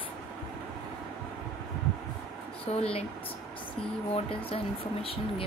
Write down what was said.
So let's see what is the information given.